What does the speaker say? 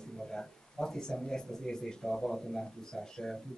Magát. Azt hiszem, hogy ezt az érzést a Balaton átúszás.